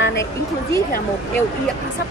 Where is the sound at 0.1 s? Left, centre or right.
Centre.